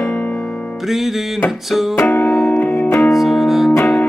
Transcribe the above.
Pridi nocoj, nocoj.